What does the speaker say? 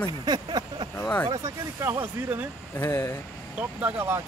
Olha lá. Parece aquele carro Azera, né? É. Top da galáxia.